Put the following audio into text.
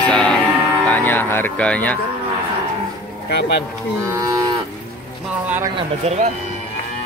Bisa tanya harganya. Kapan? Malah larang nang bazar, Pak.